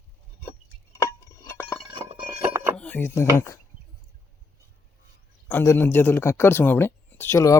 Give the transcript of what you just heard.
આવી રીતના કાંઈક અંદર નથી જતો એટલે કાંઈક કરશું આપણે. તો ચલો.